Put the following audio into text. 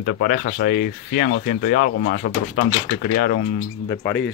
Parejas, hay 100 o ciento y algo, más otros tantos que criaron de París.